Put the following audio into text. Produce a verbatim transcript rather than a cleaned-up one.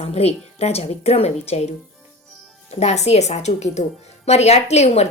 સાંભળી રાજા વિક્રમે વિચાર્યું, દાસીએ સાચું કીધું, મારી આટલી ઉંમર.